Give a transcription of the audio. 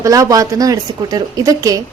ತಬಲಾ ವಾದನ ನಡೆಸಿಕೊಟ್ಟರು. ಇದಕ್ಕೆ.